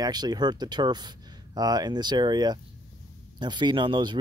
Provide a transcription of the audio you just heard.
Actually hurt the turf in this area. And feeding on those.